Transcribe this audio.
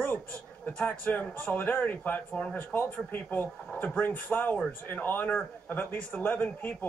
Groups. The Taksim Solidarity Platform has called for people to bring flowers in honor of at least 11 people.